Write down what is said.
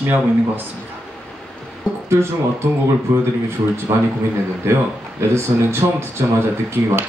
하고 있는 것 같습니다. 곡들 중 어떤 곡을 보여드리면 좋을지 많이 고민했는데요. Red Sun은 처음 듣자마자 느낌이 왔던.